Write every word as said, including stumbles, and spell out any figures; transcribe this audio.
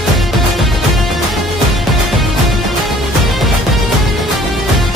(no speech)